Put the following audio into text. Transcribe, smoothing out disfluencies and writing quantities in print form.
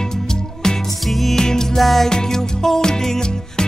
Seems like you're holding.